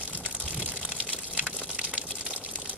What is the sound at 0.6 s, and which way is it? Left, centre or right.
Water, right.